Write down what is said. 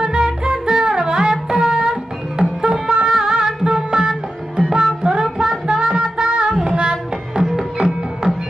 Tuman tuman wong turu tangan.